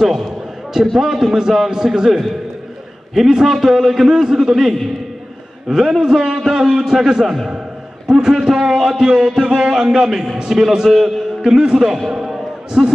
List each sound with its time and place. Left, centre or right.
0.0 s a man's voice: centre
10.3 s a man's voice: centre
10.9 s a man's voice: centre
11.4 s a man's voice: centre
12.1 s basketball bounce: centre